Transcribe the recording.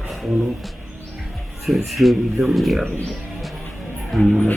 အကုန်လုံးဆဲဆဲပြီးလုပ်နေရတော့ပေါ့။